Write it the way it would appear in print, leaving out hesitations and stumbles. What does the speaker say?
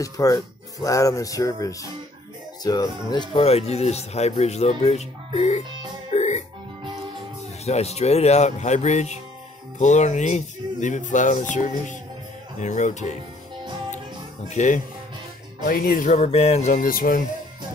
This part flat on the surface. So in this part I do this high bridge, low bridge. So I straight it out, high bridge, pull it underneath, leave it flat on the surface, and rotate. Okay? All you need is rubber bands on this one.